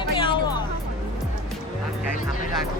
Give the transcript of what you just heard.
ตั้งใจทำให้ได้